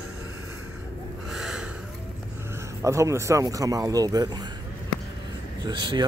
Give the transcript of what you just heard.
I was hoping the sun would come out a little bit. Just see.